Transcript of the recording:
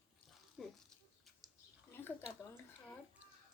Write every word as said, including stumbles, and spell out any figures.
นี่คือไก่ป๊องนะครับ